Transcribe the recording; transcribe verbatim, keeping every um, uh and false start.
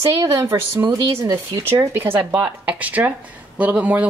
Save them for smoothies in the future because I bought extra, a little bit more than